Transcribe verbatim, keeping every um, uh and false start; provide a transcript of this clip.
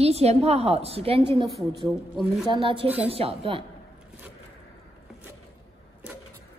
提前泡好、洗干净的腐竹，我们将它切成小段。